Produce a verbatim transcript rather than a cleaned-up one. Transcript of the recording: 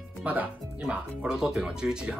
まだ今これを撮ってるのはじゅういちじはん。